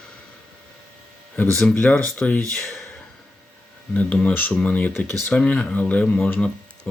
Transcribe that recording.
Екземпляр стоїть. Не думаю, що в мене є такі самі, але можна.